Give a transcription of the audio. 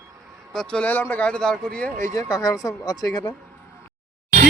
তা চলে এলাম আমরা গাড়িটা দাঁড় করিয়ে, এই যে কাকারা সব আছে এখানে।